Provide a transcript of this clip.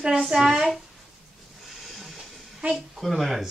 ください。はい。これ長いです。